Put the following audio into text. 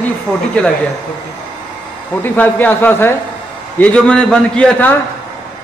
40 चला गया, 45 के आसपास है। ये जो मैंने बंद किया था।